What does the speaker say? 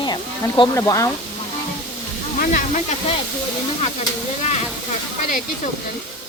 บ มันขมแล้วบ่เอา มันน่ะ มันกะแซ่บอยู่ อันนี้มันหักกันเวลาอันค่ะ ปลาแดกกินส้มนั่น